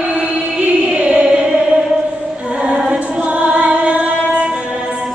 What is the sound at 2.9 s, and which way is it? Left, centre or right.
Singing, right.